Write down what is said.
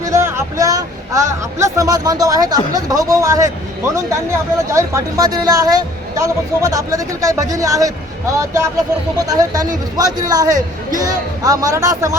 आपले समाज बांधव आहेत, आपलेच भाऊ भाऊ आहेत, म्हणून त्यांनी आपल्याला जाहीर पाठिंबा दिलेला आहे. त्यासोबत आपल्या देखील काही भगिनी आहेत, त्या आपल्या सोबत आहेत. त्यांनी विश्वास दिलेला आहे की मराठा समाज.